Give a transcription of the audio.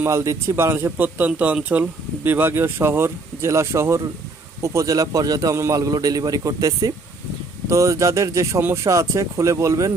মাল দিচ্ছি। বাংলাদেশের প্রত্যন্ত অঞ্চল, বিভাগীয় শহর, জেলা শহর, উপজেলা পর্যায়ে আমরা মালগুলো ডেলিভারি করতেছি। তো যাদের যে সমস্যা আছে খুলে বলবেন।